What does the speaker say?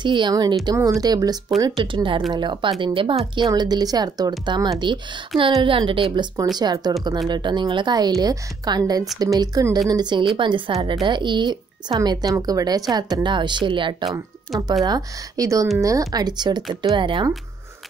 ചെയ്യാൻ വേണ്ടിയിട്ട് 3 table spoon ഇട്ടിട്ടുണ്ടായിരുന്നല്ലോ. അപ്പോൾ അതിന്റെ ബാക്കി നമ്മൾ ഇതിൽ ചേർത്ത് കൊടുത്താൽ മതി. ഞാനൊരു 2 ടേബിൾ സ്പൂൺ ചേർത്ത് കൊടുക്കുന്നുണ്ട് കേട്ടോ. നിങ്ങളെ കയ്യിൽ കണ്ടൻസ്ഡ് മിൽക്ക് ഉണ്ടെന്നുണ്ടെങ്കിൽ പഞ്ചസാരയുടെ ഈ സമയത്ത് നമുക്കിവിടെ ചേർത്തേണ്ട ആവശ്യമില്ല കേട്ടോ. അപ്പോൾ അതാ ഇതൊന്ന് അടിച്ചെടുത്തിട്ട് വരാം.